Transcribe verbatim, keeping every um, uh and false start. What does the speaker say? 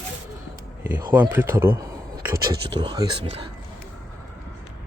이 호환 필터로 교체해 주도록 하겠습니다.